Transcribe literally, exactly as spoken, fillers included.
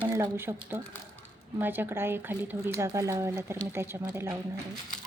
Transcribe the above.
पण लावू शकतो. माझ्याकडे आहे खाली थोडी जागा लावायला, तर मी त्याच्यामध्ये लावणार आहे.